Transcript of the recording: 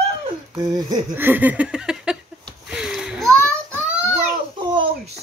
Wow, toys! Wow, toys!